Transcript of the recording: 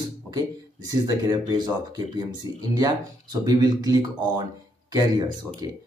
Okay, this is the career page of KPMG India. So we will click on careers. Okay.